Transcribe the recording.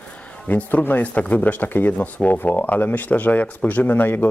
Więc trudno jest tak wybrać takie jedno słowo, ale myślę, że jak spojrzymy na jego